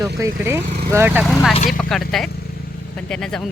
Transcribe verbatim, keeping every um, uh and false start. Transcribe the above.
लोक इकडे गळ टाकून मासे पकडतायत, पण त्यांना जाऊन.